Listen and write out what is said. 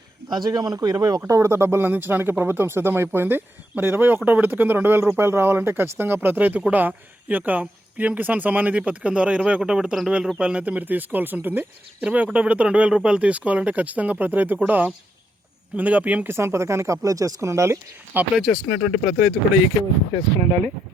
తాజాగా మనకు 21వ విడత డబ్బులను అందించడానికి ప్రభుత్వం సిద్ధమైపోయింది. మరి 21వ విడత కింద 2000 రూపాయలు రావాలంటే ఖచ్చితంగా ప్రతి రైతు కూడా ఈ యొక్క పిఎం కిసాన్ సమ్మాన్ నిధి పథకం ద్వారా 21వ విడత 2000 రూపాయలను అయితే మీరు తీసుకోవాల్సి ఉంటుంది. 21వ విడత 2000 రూపాయలు తీసుకోవాలంటే ఖచ్చితంగా ప్రతి రైతు కూడా ముందుగా పిఎం కిసాన్ పథకానికి అప్లై చేసుకుని ఉండాలి. అప్లై చేసుకునేటువంటి ప్రతి రైతు కూడా ఈకేవైసీ చేసుకుని ఉండాలి.